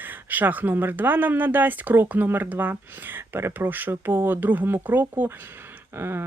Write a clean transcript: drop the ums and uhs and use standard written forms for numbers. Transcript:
Шаг номер 2 нам надасть, крок номер 2, перепрошую, по другому кроку.